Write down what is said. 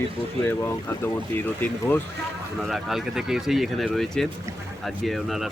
বসু এবং খাদ্যমন্ত্রী রথীন ঘোষ, ওনারা কালকে থেকে এসেই এখানে রয়েছেন। আজকে ওনারা।